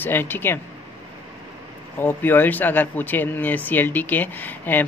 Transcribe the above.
ठीक है। ओपियोइड्स अगर पूछे CLD के।